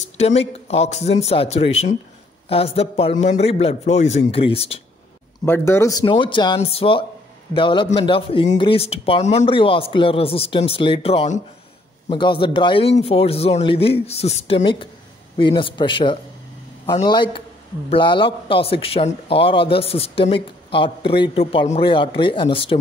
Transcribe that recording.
Systemic oxygen saturation as the pulmonary blood flow is increased. But there is no chance for development of increased pulmonary vascular resistance later on, because the driving force is only the systemic venous pressure. Unlike Blalock-Taussig shunt or other systemic artery to pulmonary artery anastomosis.